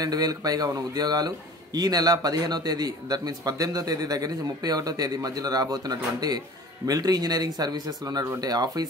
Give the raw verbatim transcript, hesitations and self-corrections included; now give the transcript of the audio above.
రెండు వేలకు పైగా ఉన్న ఉద్యోగాలు ఈ నెల పదిహేనవ తేదీ, that means పద్దెనిమిదో తేదీ దగ్గర నుంచి ముప్పై ఒకటో తేదీ మధ్యలో రాబోతున్నటువంటి మిలిటరీ ఇంజనీరింగ్ సర్వీసెస్లో ఉన్నటువంటి ఆఫీస్.